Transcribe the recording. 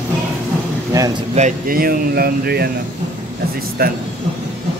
Yan, si Blight. Yan yung laundry ano, assistant.